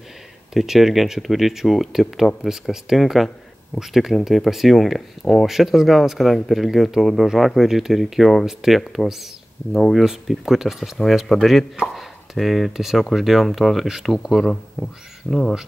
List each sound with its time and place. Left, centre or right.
0.6 s speech: centre
14.5 s speech: centre